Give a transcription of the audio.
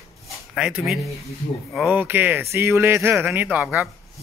Nice to meet You too. โอเค See you later ทางนี้ตอบครับ